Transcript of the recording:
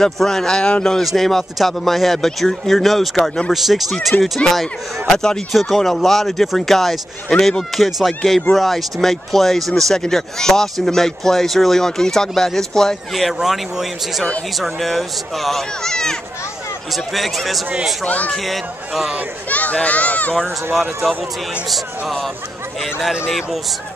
Up front, I don't know his name off the top of my head, but your nose guard, number 62 tonight, I thought he took on a lot of different guys, enabled kids like Gabe Rice to make plays in the secondary, Boston to make plays early on. Can you talk about his play? Yeah, Ronnie Williams, he's our nose. He's a big, physical, strong kid that garners a lot of double teams, and that enables